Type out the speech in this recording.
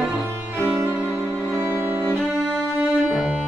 (no speech)